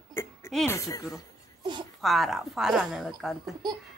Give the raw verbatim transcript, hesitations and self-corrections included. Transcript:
ይሄ ነው ችግሩ። ፋራ ፋራ ነህ በቃ አንተ።